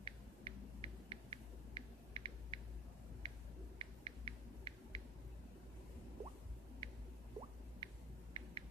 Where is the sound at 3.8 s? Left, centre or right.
Right.